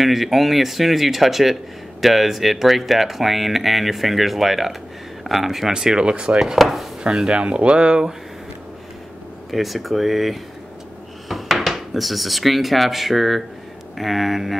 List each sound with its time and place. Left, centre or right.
0.0 s speech: centre; by 6.4 s right
6.4 s speech: centre
7.0 s speech: centre
9.5 s speech: centre